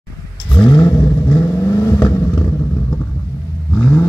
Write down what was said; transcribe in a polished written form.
(no speech)